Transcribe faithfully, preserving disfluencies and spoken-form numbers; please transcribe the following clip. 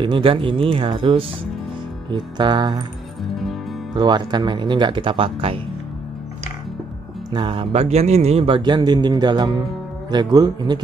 Ini dan ini harus kita keluarkan, main ini nggak kita pakai. Nah, bagian ini, bagian dinding dalam regul ini.